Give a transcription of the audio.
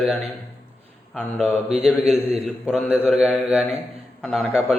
కానీ and BJP గెలిచి పురంధేశ్వరి కానీ అండ్ అనకాపల్లి.